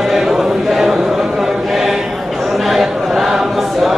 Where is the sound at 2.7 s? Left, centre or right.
Centre.